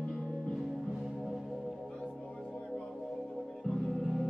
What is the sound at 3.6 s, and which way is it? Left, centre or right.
Music, centre.